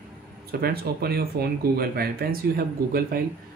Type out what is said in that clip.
So friends, open your phone Google file. Friends, you have Google file.